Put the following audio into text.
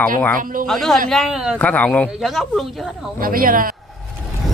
Hồn luôn hả? Họ đưa hình ra hết hồn luôn. Giỡn ốc luôn chứ hết hồn. Rồi bây giờ là.